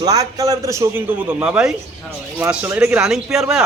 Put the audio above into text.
Black colour ভিতরে শৌখিন কবুতর না ভাই? মাশাআল্লাহ, এটা কি রানিং পেয়ার ভাইয়া?